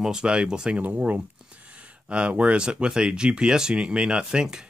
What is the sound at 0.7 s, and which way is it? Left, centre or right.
Speech, right.